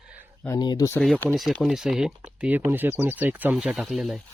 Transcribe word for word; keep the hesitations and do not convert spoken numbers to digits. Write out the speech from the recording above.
आणि दुसरं एकोणीस एकोणीस आहे, ते एकोणीस एकोणीसचा एक चमचा टाकलेला आहे.